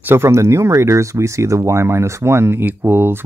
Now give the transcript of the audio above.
So from the numerators, we see the y minus 1 equals